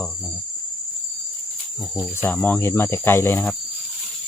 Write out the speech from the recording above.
นะครับ โอ้โหสามองเห็นมาแต่ไกลเลยนะครับ